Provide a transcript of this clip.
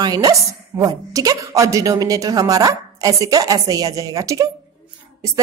-1, ठीक है, और डिनोमिनेटर हमारा ऐसे का ऐसा ही आ जाएगा, ठीक है। इस।